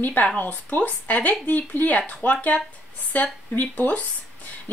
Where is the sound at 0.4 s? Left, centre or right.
Left.